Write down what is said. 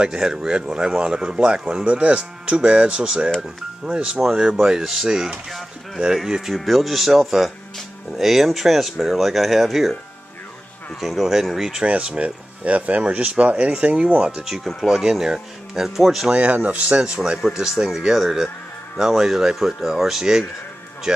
Like to had a red one. I wound up with a black one, but that's too bad, so sad. I just wanted everybody to see that if you build yourself an AM transmitter like I have here, you can go ahead and retransmit FM or just about anything you want that you can plug in there. And fortunately, I had enough sense when I put this thing together to not only did I put RCA